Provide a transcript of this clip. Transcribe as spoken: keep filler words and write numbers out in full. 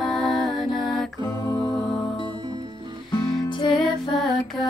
Te.